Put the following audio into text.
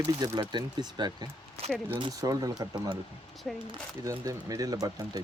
Baby ஜப்லா 10 piece bag. இது வந்து ஷோல்டரில் கட்டுற மாதிரி இருக்கும். இது வந்து middle button type.